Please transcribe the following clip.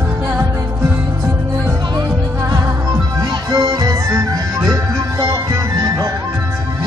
Car même plus tu ne périras. Il te laisse vide et plus mort que vivant.